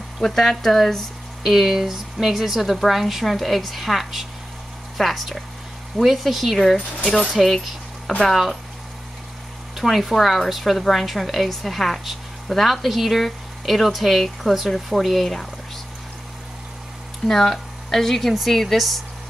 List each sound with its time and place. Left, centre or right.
0.2 s speech: centre
1.4 s speech: centre
9.8 s speech: centre
17.3 s speech: centre